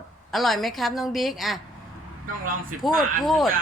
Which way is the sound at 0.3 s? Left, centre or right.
Centre.